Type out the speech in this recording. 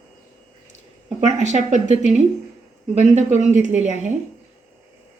आपण अशा पद्धतीने बंद करून घेतलेले आहे.